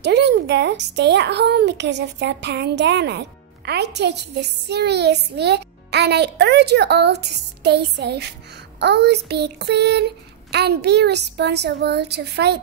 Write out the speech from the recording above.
During the stay at home because of the pandemic. I take this seriously and I urge you all to stay safe. Always be clean and be responsible to fight.